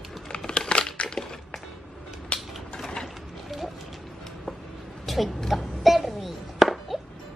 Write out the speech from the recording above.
저희 배터리.